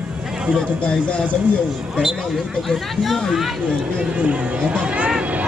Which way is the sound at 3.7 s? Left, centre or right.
Centre.